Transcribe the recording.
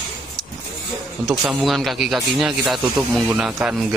Untuk sambungan kaki-kakinya kita tutup menggunakan.